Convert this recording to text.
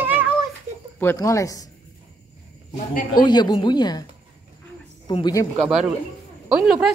Buat ngoles. Oh iya bumbunya. Bumbunya buka baru. Oh ini lo.